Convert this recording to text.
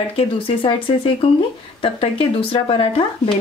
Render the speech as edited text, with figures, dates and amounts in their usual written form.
के दूसरी साइड से सेकूंगी, तब तक के दूसरा पराठा बेल।